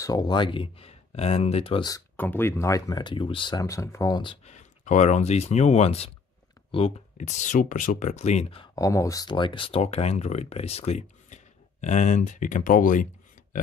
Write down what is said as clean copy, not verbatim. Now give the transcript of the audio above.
So laggy, and it was complete nightmare to use Samsung phones. However, on these new ones, look, it's super, super clean, almost like a stock Android basically. And we can probably